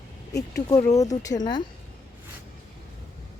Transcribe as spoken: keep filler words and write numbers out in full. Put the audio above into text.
একটুকু রোদ উঠে না।